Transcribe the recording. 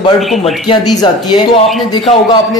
Bird को मटकियां दी जाती है। तो आपने देखा होगा अपने।